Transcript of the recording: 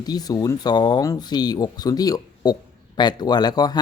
ที่ 0 2 4 6 0 ที่ 6 8 ตัวแล้วก็